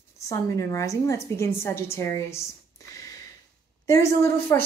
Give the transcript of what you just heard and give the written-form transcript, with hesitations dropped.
Sun, Moon, and Rising. Let's begin Sagittarius. There is a little